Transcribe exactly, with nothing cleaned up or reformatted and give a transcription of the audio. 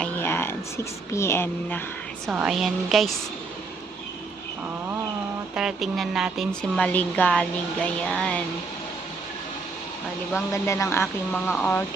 Ayan, six p m na. So, ayan guys. Oh, tara tingnan natin si Maligalig. Ayan. Oh, di ba ang ganda ng aking mga orchid?